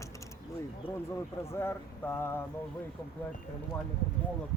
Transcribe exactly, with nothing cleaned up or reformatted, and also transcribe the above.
Ну і бронзовий призер та новий комплект тренувальних футболок.